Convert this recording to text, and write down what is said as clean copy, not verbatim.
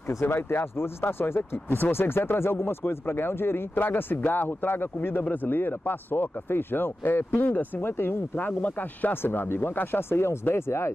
Que você vai ter as duas estações aqui. E se você quiser trazer algumas coisas para ganhar um dinheirinho, traga cigarro, traga comida brasileira, paçoca, feijão, pinga 51, traga uma cachaça, meu amigo. Uma cachaça aí é uns R$ 10.